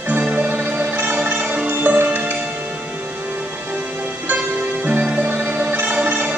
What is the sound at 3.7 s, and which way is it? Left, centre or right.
Music, right.